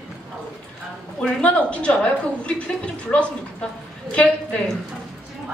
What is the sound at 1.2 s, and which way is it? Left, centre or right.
A woman's voice, centre.